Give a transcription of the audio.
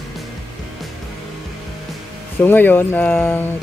So ngayon,